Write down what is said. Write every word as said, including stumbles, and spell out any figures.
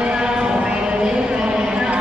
ของไฮโดรเจนภายใน